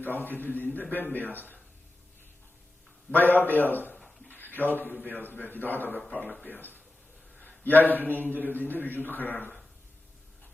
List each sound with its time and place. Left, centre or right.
0.3 s a man's voice: left
3.1 s a man's voice: left
4.3 s a sound: left
5.0 s a man's voice: left